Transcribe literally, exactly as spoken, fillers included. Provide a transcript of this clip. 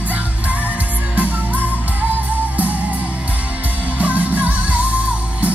Don't let it slip away. What about love?